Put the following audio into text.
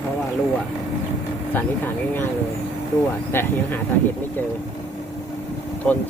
เพราะว่ารั่ว สันนิษฐานง่ายๆเลยรั่วแต่ยังหาสาเหตุไม่เจอ ทน